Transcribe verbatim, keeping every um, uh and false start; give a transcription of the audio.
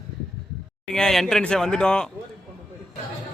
என்ட்ரன்ஸை வந்துட்டோம்.